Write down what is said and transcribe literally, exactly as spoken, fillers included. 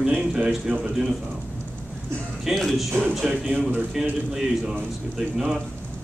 Name tags to help identify them. Candidates should have checked in with their candidate liaisons. If they've not,